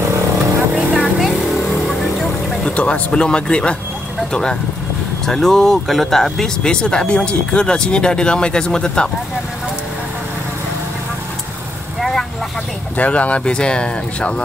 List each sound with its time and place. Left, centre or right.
0.9 s vehicle: centre
2.6 s speech: centre
12.0 s vehicle: centre
12.9 s speech: left